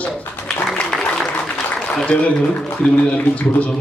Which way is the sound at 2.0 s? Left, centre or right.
Left.